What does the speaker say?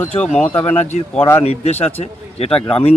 অথচ মমতা ব্যানার্জির কড়া নির্দেশ আছে যেটা গ্রামীণ।